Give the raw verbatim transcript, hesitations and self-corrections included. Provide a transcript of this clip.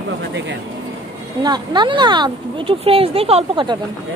না না না না, একটু ফ্রেশ দেখে অল্প কাটা দেন।